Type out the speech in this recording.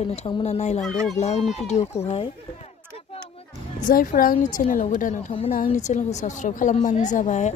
नोंथांमोना नायलांदो अब्ला आंनि भिडिअखौहाय। जायफोरा आंनि चेनेलाव गोदान, नोंथांमोना आंनि चेनेलखौ साबस्क्राइब खालामबानो जाबाय।